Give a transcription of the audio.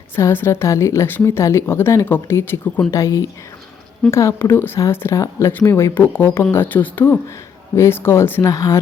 సహస్ర తాళి, లక్ష్మీ తాళి ఒకదానికొకటి చిక్కుకుంటాయి. ఇంకా అప్పుడు సహస్ర లక్ష్మి వైపు కోపంగా చూస్తూ వేసుకోవాల్సిన.